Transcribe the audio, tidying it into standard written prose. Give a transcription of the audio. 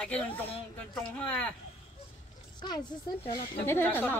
Neb tau no.